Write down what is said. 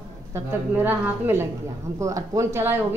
तब तक मेरा हाथ में लग गया हमको, और कौन चलाए वो भी।